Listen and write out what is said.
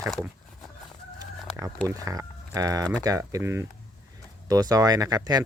ครับผม เอาปูนขาวมันก็เป็น ตัวซอยนะครับแท่น